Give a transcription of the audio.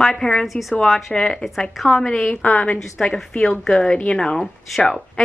My parents used to watch it. It's like comedy and just like a feel good, you know, show.